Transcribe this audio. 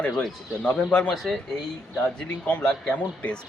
রয়েছে। তো নভেম্বর মাসে এই দার্জিলিং কমলার কেমন টেস্ট?